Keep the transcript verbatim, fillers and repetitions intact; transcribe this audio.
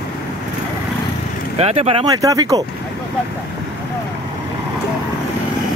Espérate, paramos el tráfico. Ahí no salta.